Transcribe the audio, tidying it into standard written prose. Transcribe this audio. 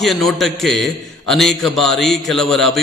ನೋಟಕ್ಕೆ ಅನೇಕ ಬಾರಿ ಕೆಲವರ.